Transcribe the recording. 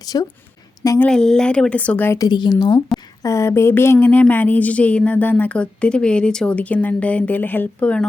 ഞങ്ങളെല്ലാവരും ഇവിടെ സുഖമായിട്ടിരിക്കുന്നു. ബേബി എങ്ങനെയാണ് മാനേജ് ചെയ്യുന്നത് എന്നൊക്കെ ഒത്തിരി പേര് ചോദിക്കുന്നുണ്ട്. എന്തെങ്കിലും ഹെൽപ്പ് വേണോ?